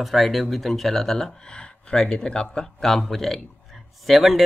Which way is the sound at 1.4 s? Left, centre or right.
Centre.